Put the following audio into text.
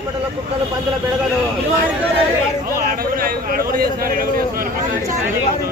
కుక్కలు పందుల బెడదను.